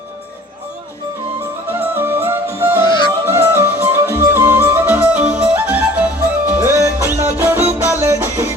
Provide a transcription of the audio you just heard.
ఏ కళ్ళజోడు కాలేజీ.